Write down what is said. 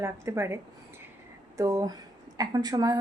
লাগতে পারে। তো এখন সময়।